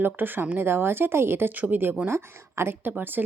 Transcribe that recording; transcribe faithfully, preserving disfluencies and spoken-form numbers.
লকটা সামনে দেওয়া আছে, তাই এটার ছবি দেবো না। আরেকটা পার্সেল।